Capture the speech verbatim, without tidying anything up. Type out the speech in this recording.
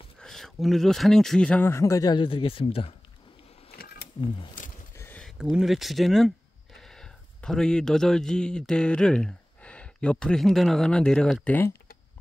오늘도 산행 주의사항 한 가지 알려드리겠습니다. 음, 오늘의 주제는 바로 이 너덜지대를 옆으로 횡단하거나 내려갈 때.